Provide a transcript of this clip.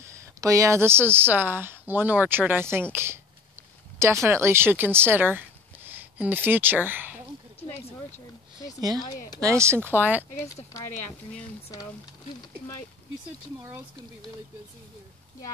But yeah, this is one orchard I think definitely should consider in the future. It's a nice orchard. Nice and quiet. Nice and quiet. I guess it's a Friday afternoon, so it might. You said tomorrow's going to be really busy here. Yeah.